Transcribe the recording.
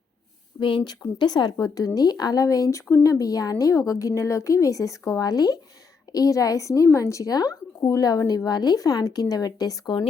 వేయించుకుంటే సరిపోతుంది. అలా వేయించుకున్న బియ్యాన్ని ఒక గిన్నెలోకి వేసేసుకోవాలి. ఈ రైస్ని మంచిగా కూల్ అవనివ్వాలి ఫ్యాన్ కింద పెట్టేసుకొని.